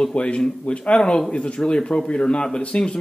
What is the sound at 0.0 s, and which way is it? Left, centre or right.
Speech, centre.